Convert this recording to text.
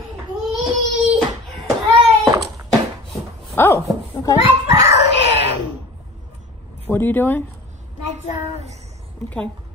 Oh, okay. What are you doing? My drone. Okay.